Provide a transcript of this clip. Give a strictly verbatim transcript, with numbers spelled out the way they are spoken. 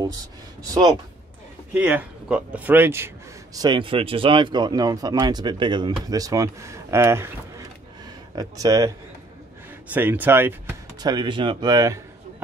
Slope. Here we've got the fridge, same fridge as I've got. No, in fact mine's a bit bigger than this one. Uh, at uh, same type, television up there.